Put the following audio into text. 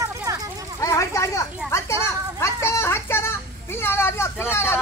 हट के हट के हट के ना हट के ना हट के ना पिया हट पिया।